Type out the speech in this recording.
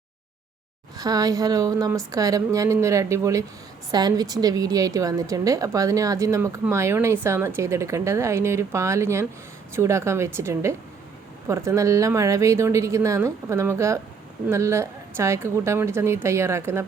Hi, hello, നമസ്കാരം. ഞാൻ ഇന്നൊരു അടിപൊളി സാൻഡ്വിച്ചിന്റെ വീഡിയോ ആയിട്ട് വന്നിട്ടുണ്ട്. അപ്പോൾ അതിന് ആദ്യം നമുക്ക് മയോണൈസാണ് ചെയ്തെടുക്കേണ്ടത്. അതിനൊരു പാല് ഞാൻ ചൂടാക്കാൻ വെച്ചിട്ടുണ്ട്. പുറത്ത് നല്ല മഴ പെയ്തുകൊണ്ടിരിക്കുന്നതാണ്. അപ്പോൾ നമുക്ക് നല്ല ചായക്ക് കൂട്ടാൻ വേണ്ടിയിട്ടാണ് ഈ തയ്യാറാക്കുന്നത്.